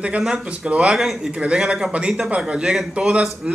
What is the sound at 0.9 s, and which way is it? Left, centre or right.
Speech, centre.